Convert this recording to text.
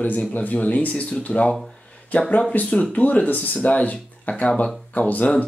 Por exemplo, a violência estrutural, que a própria estrutura da sociedade acaba causando.